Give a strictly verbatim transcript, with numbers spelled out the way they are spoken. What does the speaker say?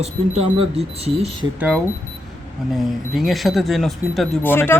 নোজপিনটা আমরা দিচ্ছি সেটাও মানে রিংয়ের সাথে যে নোজপিনটা দিব, অনেকে।